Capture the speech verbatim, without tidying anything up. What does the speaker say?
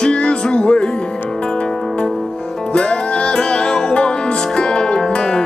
Years away that I once called my.